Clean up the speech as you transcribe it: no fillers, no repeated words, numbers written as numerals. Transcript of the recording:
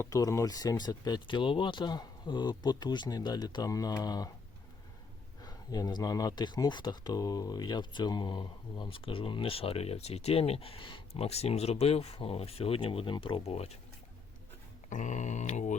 Мотор 0,75 кВт потужний. Далі там на, я не знаю, на тих муфтах, то я в цьому вам скажу, не шарю я в цій темі. Максим зробив, сьогодні будемо пробувати. Вот.